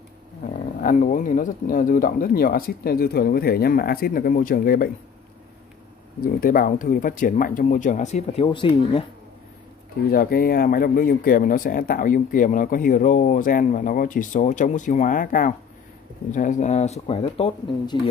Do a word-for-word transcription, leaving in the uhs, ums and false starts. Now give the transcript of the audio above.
À, ăn uống thì nó rất dư động rất nhiều axit dư thừa trong cơ thể nhé, mà axit là cái môi trường gây bệnh. Ví dụ tế bào ung thư thì phát triển mạnh trong môi trường axit và thiếu oxy nhé. Thì bây giờ cái máy lọc nước ion kiềm nó sẽ tạo ion kiềm, nó có hydrogen và nó có chỉ số chống oxy hóa cao, thì sẽ sức khỏe rất tốt. Nên chị.